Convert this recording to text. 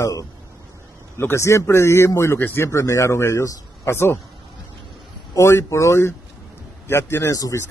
Lo que siempre dijimos y lo que siempre negaron ellos, pasó. Hoy por hoy ya tienen su fiscal.